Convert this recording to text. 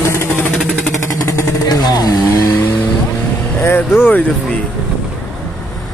É doido, filho.